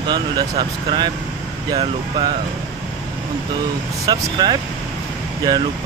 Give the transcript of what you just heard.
Udah subscribe, jangan lupa untuk subscribe, jangan lupa.